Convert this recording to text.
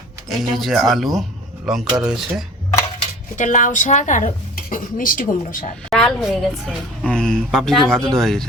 এই যে আলু লঙ্কা রয়েছে, এটা লাউ শাক আর মিষ্টি কুমড়ো শাক। ডাল হয়ে গেছে। পাপড়িকে ভাতে দেওয়া হয়ে গেছে।